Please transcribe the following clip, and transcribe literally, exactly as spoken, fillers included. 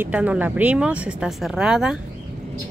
Ahorita no la abrimos, está cerrada.